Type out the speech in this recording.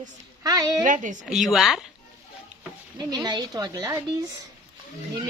Hi. Gladys. You are? Mimi naitwa Gladys. Mimi.